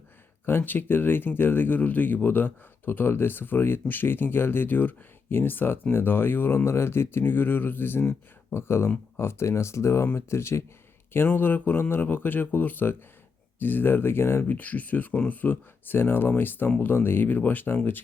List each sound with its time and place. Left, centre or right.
0.4 s speech: left
11.3 s speech: left
14.4 s speech: left